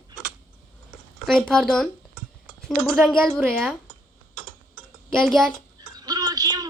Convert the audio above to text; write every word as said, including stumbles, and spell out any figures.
Ay pardon. Şimdi buradan gel buraya. Gel gel. Dur bakayım.